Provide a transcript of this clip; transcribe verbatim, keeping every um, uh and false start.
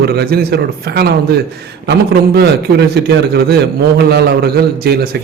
ஒரு ரஜினி சாரோட ஃபேனாக வந்து நமக்கு ரொம்ப க்யூரியாசிட்டியாக இருக்கிறது மோகன்லால் அவர்கள் ஜெயிலர்.